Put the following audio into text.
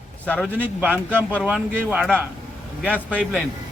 सार्वजनिक बांधकाम परवानगी वाडा गॅस पाईपलाईन.